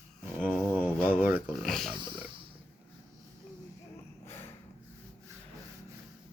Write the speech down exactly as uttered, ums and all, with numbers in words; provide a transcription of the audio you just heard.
Oo, babalik ko na, babalik.